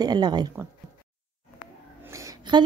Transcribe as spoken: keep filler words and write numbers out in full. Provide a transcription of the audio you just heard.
لغيركم.